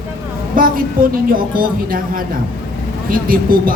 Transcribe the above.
Bakit po ninyo ako hinahanap? Hindi po ba